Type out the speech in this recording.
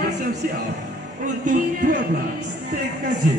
Bersiap-siap untuk 12 TKJ.